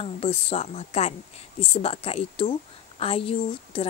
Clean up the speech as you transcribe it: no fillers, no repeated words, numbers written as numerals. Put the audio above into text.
Bersuap makan. Disebabkan itu, Ayu.